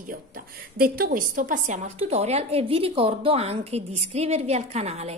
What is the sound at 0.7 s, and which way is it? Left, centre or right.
A woman's voice, right.